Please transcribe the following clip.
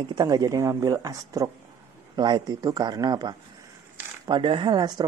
Kita nggak jadi ngambil Astrox Lite itu karena apa? Padahal Astrox